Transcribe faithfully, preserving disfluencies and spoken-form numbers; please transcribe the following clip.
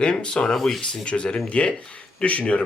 Sonra bu ikisini çözerim diye düşünüyorum.